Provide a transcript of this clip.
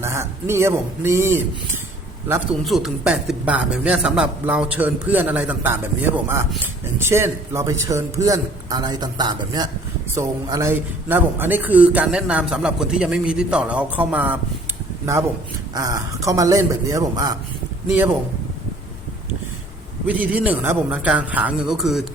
นะฮะนี่ครับผมนี่ รับสูงสุดถึง 80 บาทแบบเนี้ยสำหรับเราเชิญเพื่อนอะไรต่างๆ แบบนี้ครับผมอ่ะอย่างเช่น เราไปเชิญเพื่อนอะไรต่างๆ แบบเนี้ยส่งอะไรนะผมอันนี้คือการแนะนำสำหรับคนที่ยังไม่มีTikTok แล้วเข้ามานะผมเข้ามาเล่นแบบนี้ครับผมอ่ะนี่ครับผม วิธีที่หนึ่งนะผมในการหาเงินก็คือ